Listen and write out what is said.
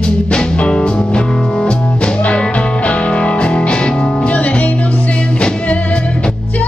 You know there ain't no sense in.